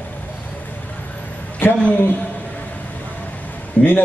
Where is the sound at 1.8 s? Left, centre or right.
Left.